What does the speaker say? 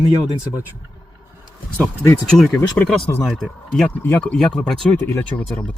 Не я один це бачу. Стоп, дивіться, чоловіки, ви ж прекрасно знаєте, як ви працюєте і для чого ви це робите.